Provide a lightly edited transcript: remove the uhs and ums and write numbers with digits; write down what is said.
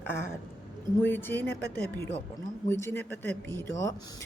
ငွေကြေးနဲ့ပတ်သက်ပြီးတော့ပေါ့နော်ငွေကြေးနဲ့ပတ်သက်ပြီးတော့။